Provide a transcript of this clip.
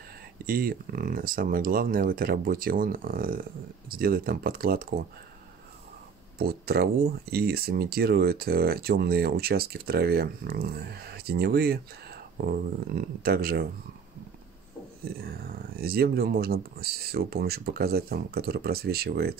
И самое главное в этой работе, он сделает нам подкладку под траву и сымитирует темные участки в траве, теневые. Также землю можно с его помощью показать, там, которая просвечивает.